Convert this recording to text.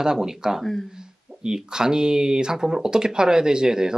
하다 보니까 이 강의 상품을 어떻게 팔아야 되지에 대해서.